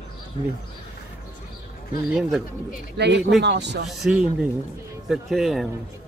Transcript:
Mi viene da, Lei è commosso? Sì, perché.